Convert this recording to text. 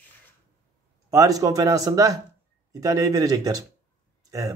Paris Konferansı'nda İtalya'yı verecekler.